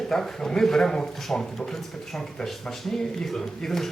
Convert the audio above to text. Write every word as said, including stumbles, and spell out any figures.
Так, ми беремо тушонки, бо в принципі тушонки теж смачні. Їх єдине, що